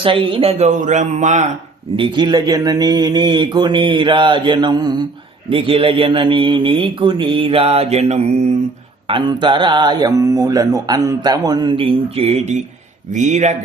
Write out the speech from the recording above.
సైన గౌరమ్మ నిఖిల జననీ నీకు నీరాజనం, నిఖిల జననీ నీకు నీరాజనం. అంతరాయమ్ములను అంతమొందించేటి వీర.